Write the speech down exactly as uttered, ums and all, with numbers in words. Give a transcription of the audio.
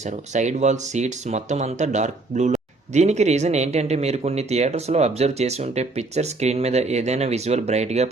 Side wall, seats మొత్తం అంతా dark బ్లూలో. దీనికి రీజన్ ఏంటంటే, మీరు కొన్ని థియేటర్స్లో అబ్జర్వ్ చేసి ఉంటే పిక్చర్ స్క్రీన్ మీద ఏదైనా విజువల్ బ్రైట్గా.